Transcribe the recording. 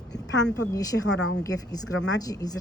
Pan podniesie chorągiew i zgromadzi